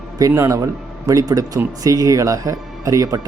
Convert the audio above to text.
பெண்ணானவள் வெளிப்படுத்தும் செய்கைகளாக அறியப்பட்டன.